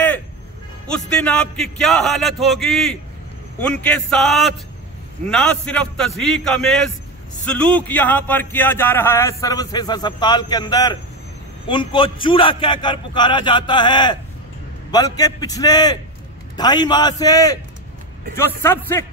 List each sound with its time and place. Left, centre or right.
0.8 s a man's voice: centre